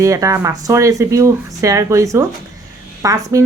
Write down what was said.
এটা মাছৰ ৰেচিপিও শ্বেয়াৰ কৰিছোঁ। 5 মিনিট।